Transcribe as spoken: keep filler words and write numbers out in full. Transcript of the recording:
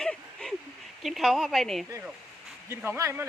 กินเขาวมาไปนี่ นี่ครับกินของง่ายมา